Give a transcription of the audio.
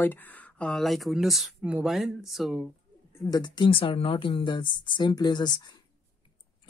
Like Windows Mobile, so the things are not in the same place as.